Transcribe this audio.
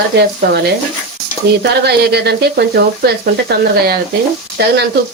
వరకు వేసుకోవాలి. ఈ త్వరగా వేగేదానికి కొంచెం ఉప్పు వేసుకుంటే తొందరగా వేగుతాయి. తగినంత ఉప్పు.